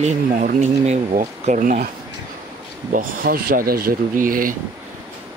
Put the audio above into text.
Morning में walk करना बहुत ज़्यादा ज़रूरी है।